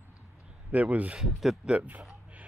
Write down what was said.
That.